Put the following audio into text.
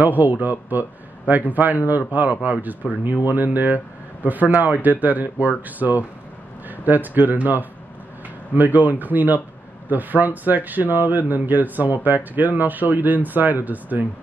No hold up, but if I can find another pot, I'll probably just put a new one in there. But for now, I did that and it works, so that's good enough. I'm going to go and clean up the front section of it and then get it somewhat back together, and I'll show you the inside of this thing.